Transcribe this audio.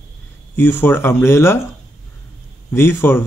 U for umbrella, V for